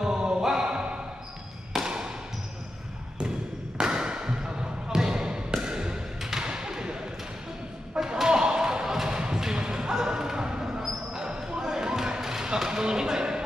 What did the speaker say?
あ、どの道。